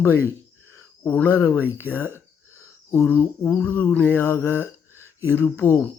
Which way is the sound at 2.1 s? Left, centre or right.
Left.